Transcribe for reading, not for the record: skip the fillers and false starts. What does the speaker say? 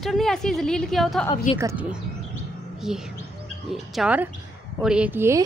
ने ऐसे जलील किया था, अब ये करती हैं। ये चार और एक ये।